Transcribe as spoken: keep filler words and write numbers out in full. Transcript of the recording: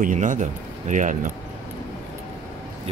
Не надо, реально.